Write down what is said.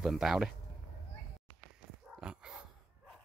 Vườn táo đây. Đó.